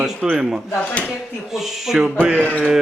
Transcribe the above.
Влаштуємо, Да, так як ти хочеш. щоб.